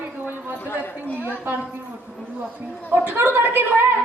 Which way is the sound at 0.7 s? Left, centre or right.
Left.